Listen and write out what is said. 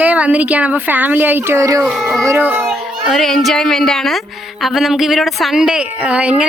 വന്നിരിക്കുകയാണ്. അപ്പോൾ ഫാമിലി ആയിട്ട് ഒരു ഒരു ഒരു എൻജോയ്മെന്റ് ആണ്. അപ്പോൾ നമുക്ക് ഇവരോട് സൺഡേ എങ്ങനെ.